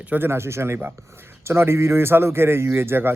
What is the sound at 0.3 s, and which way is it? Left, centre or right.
Speech, right.